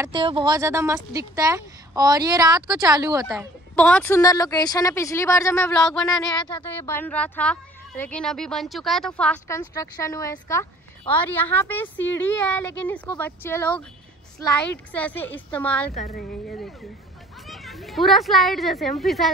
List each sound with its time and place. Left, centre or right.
0.0 s speech: centre
3.3 s speech: centre
6.3 s speech: centre
14.9 s a child's voice: centre
15.9 s a woman's voice: left
16.2 s speech: left
16.5 s a child's voice: centre